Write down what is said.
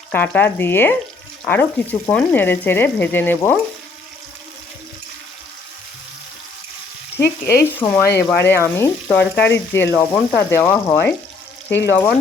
কাটা দিয়ে আরও কিছুক্ষণ নেড়ে চেড়ে ভেজে নেব। ঠিক এই সময় এবারে আমি তরকারির যে লবণটা দেওয়া হয় সেই লবণ।